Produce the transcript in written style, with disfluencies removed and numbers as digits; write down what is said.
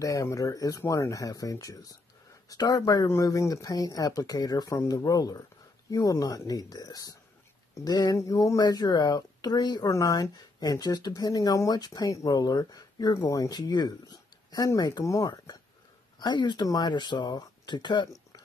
Diameter is 1.5 inches. Start by removing the paint applicator from the roller. You will not need this. Then you will measure out 3 or 9 inches depending on which paint roller you're going to use, and make a mark. I used a miter saw to cut.